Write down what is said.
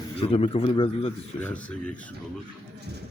Çeto, mikrofonu biraz uzat istiyorsan. Dersek eksik olur.